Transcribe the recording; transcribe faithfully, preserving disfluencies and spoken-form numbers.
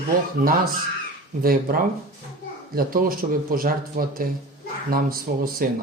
Бог нас вибрав для того, щоб пожертвувати нам свого Сина.